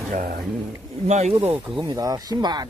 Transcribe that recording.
자, 이마 이것도 그겁니다. 신발.